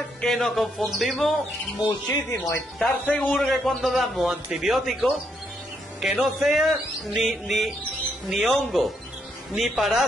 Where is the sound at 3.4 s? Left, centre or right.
Centre.